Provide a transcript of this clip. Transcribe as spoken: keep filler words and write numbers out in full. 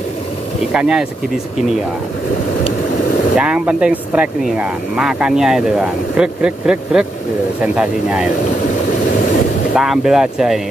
Ikannya segini-segini ya. Yang penting strike nih kan, makannya itu kan, grek grek grek grek sensasinya itu. Kita ambil aja ini.